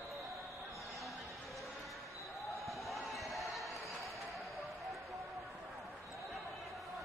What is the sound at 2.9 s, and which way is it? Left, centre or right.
Basketball bounce, centre.